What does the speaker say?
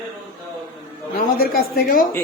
আমাদের কাছ থেকেও।